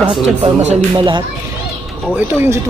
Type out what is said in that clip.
Lahat yan, parang nasa lima lahat. Oh, ito yung